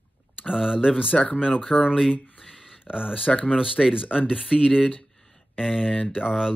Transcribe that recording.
Live in Sacramento currently. Sacramento State is undefeated and